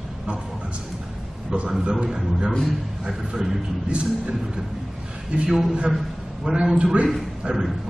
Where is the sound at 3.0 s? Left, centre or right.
Centre.